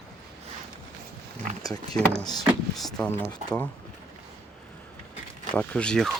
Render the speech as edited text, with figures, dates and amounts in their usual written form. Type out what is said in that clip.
Такий у нас стан авто. Також є.